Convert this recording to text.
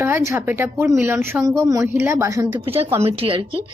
হয় ঝাপেটাপুর মিলন সংঘ মহিলা বাসন্তী পূজা কমিটি আর কি।